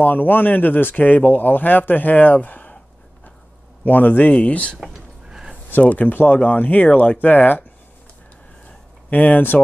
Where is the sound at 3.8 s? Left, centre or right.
Left.